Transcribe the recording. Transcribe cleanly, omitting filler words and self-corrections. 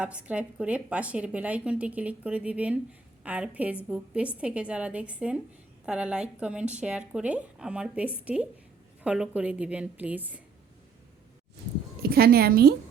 Subscribe করে পাশের bell আইকনটি ক্লিক করে দিবেন। আর ফেসবুক পেজ থেকে যারা দেখছেন তারা like, comment, share করে আমার পেজটি ফলো করে দিবেন প্লিজ। এখানে আমি